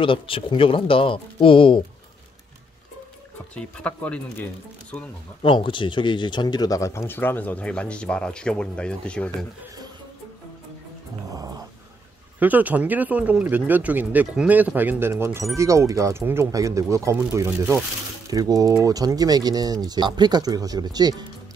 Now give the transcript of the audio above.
다 공격을 한다. 오오. 갑자기 파닥거리는 게 쏘는 건가? 어, 그치. 저게 이제 전기로다가 방출하면서 자기 만지지 마라, 죽여버린다 이런 뜻이거든. 실제로 전기를 쏘는 종들이 몇몇 종이 있는데 국내에서 발견되는 건 전기가오리가 종종 발견되고요. 거문도 이런 데서. 그리고 전기메기는 이제 아프리카 쪽에서 서식을 했지.